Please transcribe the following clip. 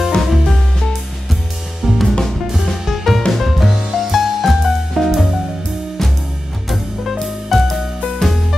(no speech)